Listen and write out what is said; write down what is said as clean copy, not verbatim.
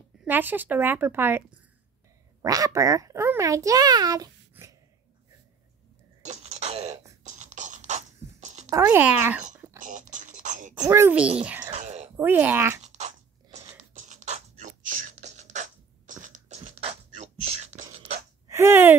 That's just the wrapper part. Wrapper? Oh my god. Oh yeah. Groovy. Oh yeah. Hey.